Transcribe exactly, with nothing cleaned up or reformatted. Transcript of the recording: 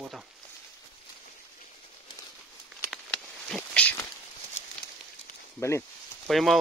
Вот там. Блин, поймал.